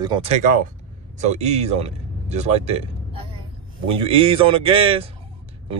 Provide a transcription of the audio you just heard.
It's gonna take off. So ease on it, just like that. Okay. When you ease on the gas, when